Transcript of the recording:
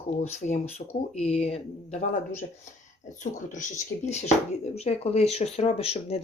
У своєму соку і давала дуже цукру трошечки більше, щоб вже коли щось робиш, щоб не.